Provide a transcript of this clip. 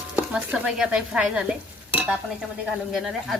मस्तपैकी आता हे फ्राय झाले. आता आपण याच्यामध्ये घालून घेणार आहे.